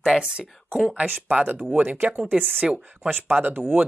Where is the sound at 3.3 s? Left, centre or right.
Right.